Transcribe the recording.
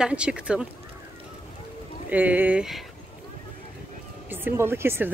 Çıktım. Bizim Balıkesir'de.